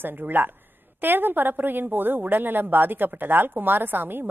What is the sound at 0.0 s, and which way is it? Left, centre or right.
A woman's voice, right.